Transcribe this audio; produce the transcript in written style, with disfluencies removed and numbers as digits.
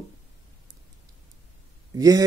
यह है।